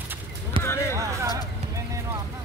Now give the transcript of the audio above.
నేను అన్న.